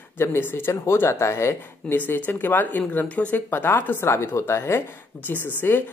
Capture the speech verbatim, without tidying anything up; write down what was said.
जब निषेचन हो जाता है, निषेचन के बाद इन ग्रंथियों से एक पदार्थ स्रावित होता है जिससे।